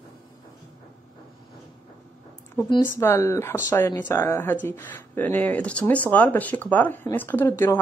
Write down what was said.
وبالنسبة للحرشه يعني تاع هذه يعني درتهم صغار باش يكبر، يعني تقدروا ديروها.